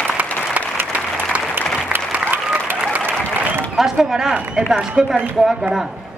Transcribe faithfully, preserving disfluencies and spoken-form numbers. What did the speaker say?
Asko gara eta askotarikoak gara.